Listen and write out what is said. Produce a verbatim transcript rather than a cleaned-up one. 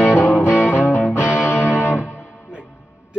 Like.